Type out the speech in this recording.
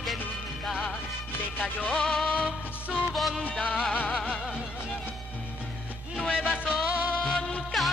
Que nunca decayó su bondad. Nuevas son.